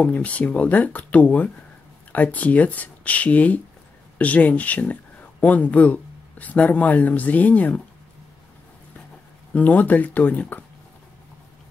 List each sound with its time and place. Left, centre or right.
0.0 s speech: left
9.5 s speech: left